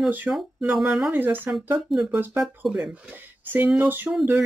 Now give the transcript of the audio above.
Notion, normalement les asymptotes ne posent pas de problème. C'est une notion de